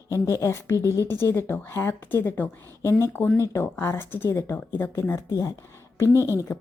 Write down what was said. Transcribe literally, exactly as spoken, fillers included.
എന്റെ F B delete ചെയ്തിട്ടോ hack ചെയ്തിട്ടോ എന്നെ കൊന്നിട്ടോ അറസ്റ്റ് ചെയ്തിട്ടോ ഇതൊക്കെ നിർത്തിയാൽ പിന്നെ എനിക്ക്.